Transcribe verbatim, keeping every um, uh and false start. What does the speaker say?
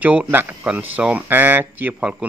ចូរដាក់កន្សោម A ជាផលគុណ។